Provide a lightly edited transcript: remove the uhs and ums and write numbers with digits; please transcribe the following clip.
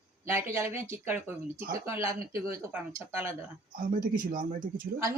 লাইটও জ্বালাবি না, চিৎকারও করবি না। চিৎকার কোনো লাভ নেই, কেউ বেরোতেও পারবে না, সব তালা দেওয়া। আলমারিতে কি ছিল? আলমারিতে কি ছিল?